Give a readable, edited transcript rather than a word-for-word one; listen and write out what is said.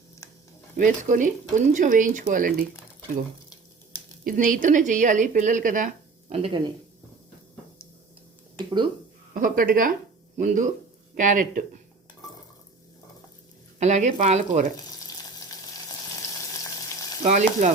వేసుకొని కొంచెం వేయించుకోవాలండి. ఇగో ఇది నెయ్యితోనే చెయ్యాలి, పిల్లలు కదా అందుకని. ఇప్పుడు ఒక్కొక్కటిగా ముందు క్యారెట్, అలాగే పాలకూర, కాలీఫ్లవర్.